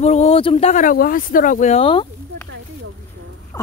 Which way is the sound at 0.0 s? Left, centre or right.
Left.